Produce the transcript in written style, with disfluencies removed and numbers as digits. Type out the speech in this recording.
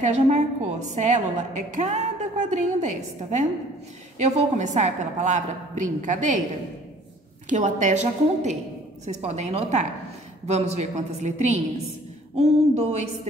Até já marcou, célula é cada quadrinho desse, tá vendo? Eu vou começar pela palavra brincadeira, que eu até já contei, vocês podem notar. Vamos ver quantas letrinhas? 1, 2,